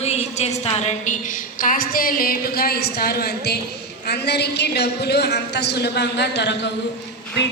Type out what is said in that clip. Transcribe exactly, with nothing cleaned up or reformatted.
ఇచ్చేస్తారండి. కాస్త లేటుగా ఇస్తారు అంతే. అందరికీ డబ్బులు అంత సులభంగా దొరకవు.